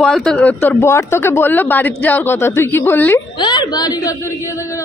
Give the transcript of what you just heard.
বল, তোর বর তোকে বললো বাড়িতে যাওয়ার কথা, তুই কি বললি? বাড়ি।